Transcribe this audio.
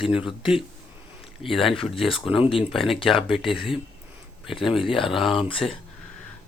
దీన్ని రుద్ది ఈ దాన్ని ఫిట్ చేసుకున్నాం. దీనిపైన క్యాప్ పెట్టేసి పెట్టినాం. ఇది ఆరామ్సే.